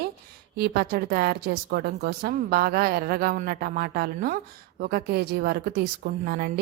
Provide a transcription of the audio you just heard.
ఈ పచ్చడి తయారు చేసుకోవడం కోసం బాగా ఎర్రగా ఉన్న టమాటాలను 1 కేజీ వరకు తీసుకుంటున్నానండి.